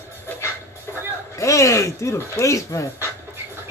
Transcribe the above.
Hey, through the face, man.